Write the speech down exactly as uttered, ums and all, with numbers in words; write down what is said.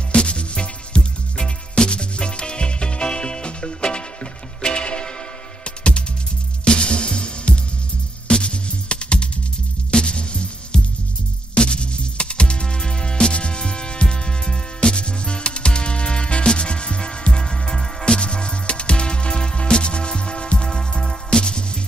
(no speech)